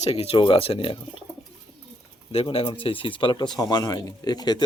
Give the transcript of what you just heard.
সে কি চোখ আসেনি এখন। দেখুন এখন সেই শীষ পালকটা সমান হয়নি, এ খেতে।